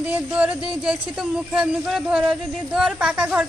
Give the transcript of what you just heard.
দিয়ে দৌড়ে দিয়ে যাচ্ছি তো মুখে এমনি করে ধরে আছে, দিয়ে দৌড় পাকা ঘর।